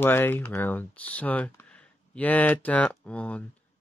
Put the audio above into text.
Way round. So yeah, that one.